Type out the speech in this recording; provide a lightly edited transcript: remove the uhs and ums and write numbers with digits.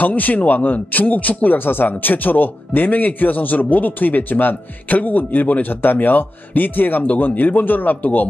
덩신왕은 중국 축구 역사상 최초로 4명의 귀화 선수를 모두 투입했지만 결국은 일본에 졌다며 리티에 감독은 일본전을 앞두고